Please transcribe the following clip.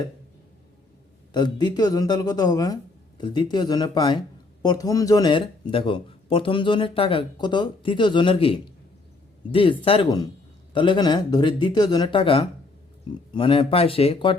তাহলে দ্বিতীয় জন তাহলে কত হবে? তাহলে দ্বিতীয় জনে পায় প্রথম জনের, দেখো প্রথম জনের টাকা কত, দ্বিতীয় জনের কি 4 গুণ। তাহলে এখানে ধরি দ্বিতীয় জনের টাকা মানে পায় সে কয়?